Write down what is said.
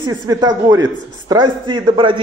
Святогорец, страсти и добродетели.